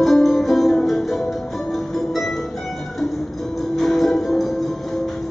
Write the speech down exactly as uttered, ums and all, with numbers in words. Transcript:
(no speech)